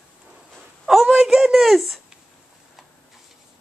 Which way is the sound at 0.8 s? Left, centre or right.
Centre.